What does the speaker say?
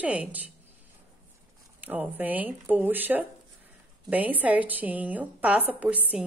Gente? Ó, vem, puxa bem certinho, passa por cima.